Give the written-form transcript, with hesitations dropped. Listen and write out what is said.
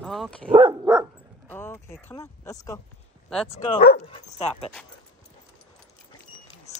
Okay. Okay, come on. Let's go. Let's go. Stop it.